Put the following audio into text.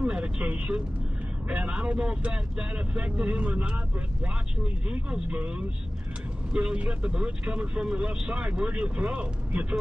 Medication, and I don't know if that affected him or not, but watching these Eagles games, you know, you got the blitz coming from the left side. Where do you throw? You throw.